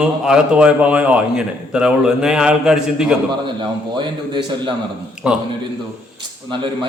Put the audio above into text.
അകത്ത് പോയപ്പോൾ അവൻ ഇങ്ങനെ ഇത്രേ ഉള്ളൂ എന്നേ ആൾക്കാർ ചിന്തിക്കത്തുള്ളൂ. പറഞ്ഞല്ല, അവൻ പോയതിന്റെ ഉദ്ദേശം എല്ലാം നടന്നു. അവനൊരു എന്തോ നല്ലൊരു.